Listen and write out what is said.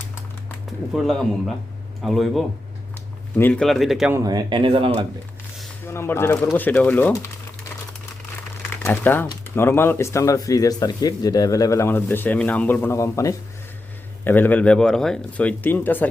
উপরে লাগাবো আমরা, আলো হইব। নীল কালার দিলে কেমন হয়, এনে জ্বালান লাগবে। নাম্বার যেটা করবো সেটা হলো একটা নর্মাল স্ট্যান্ডার্ড ফ্রিজের সার্কিট, যেটা অ্যাভেলেবেল আমাদের দেশে, আমি নাম বলবো না কোম্পানির, অ্যাভেলেবেল ব্যবহার হয়। সো এই তিনটা সার্কিট।